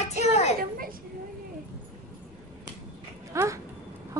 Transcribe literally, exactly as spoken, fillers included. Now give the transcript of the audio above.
Taylor. Huh?